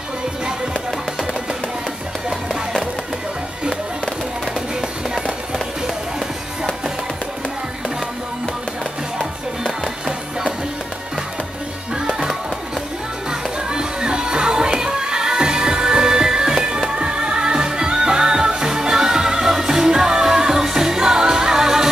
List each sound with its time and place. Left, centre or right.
9.7 s music: centre
12.1 s music: centre
13.3 s music: centre